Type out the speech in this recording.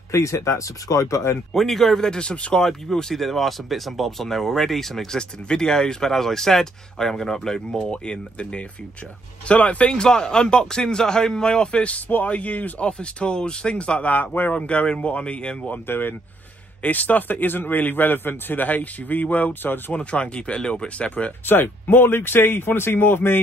Please hit that subscribe button. When you go over there to subscribe, you will see that there are some bits and bobs on there already, some existing videos, but as I said, I am going to upload more in the near future. So like things like unboxings at home in my office, what I use, office tours, things like that, where I'm going, what I'm eating, what I'm doing. It's stuff that isn't really relevant to the HGV world, so I just want to try and keep it a little bit separate. So, more Lukesy. If you want to see more of me,